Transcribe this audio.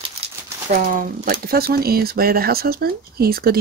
From, like, the first one is Where the Househusband. He's got